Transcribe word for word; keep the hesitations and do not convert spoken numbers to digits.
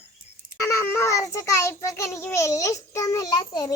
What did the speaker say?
അമ്മ പറിച്ച കയ്പൊക്കെ എനിക്ക് വലിയ ഇഷ്ടമൊന്നുമില്ല, ചെറിയ.